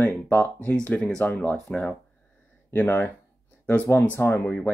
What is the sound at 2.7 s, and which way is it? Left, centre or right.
Speech, left.